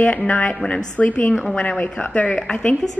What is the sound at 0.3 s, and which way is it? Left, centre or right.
A woman's voice, left.